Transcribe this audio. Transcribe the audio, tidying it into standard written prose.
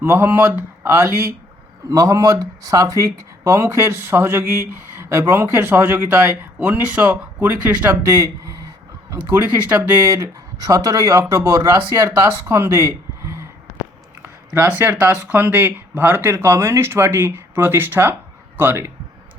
মোহাম্মদ আলী, মোহাম্মদ সাফিক প্রমুখের সহযোগিতায় 1920 খ্রিস্টাব্দের 17ই অক্টোবর রাশিয়ার তাসখন্দে ভারতের কমিউনিস্ট পার্টি প্রতিষ্ঠা করে।